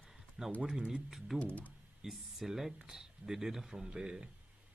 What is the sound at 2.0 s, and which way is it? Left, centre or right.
Speech, centre.